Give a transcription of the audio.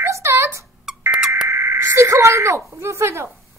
What's that? Sneako, I don't know. I'm gonna find out.